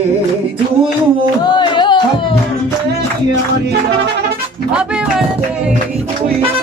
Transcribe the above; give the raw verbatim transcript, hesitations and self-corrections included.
To you. Happy birthday, Happy birthday to you.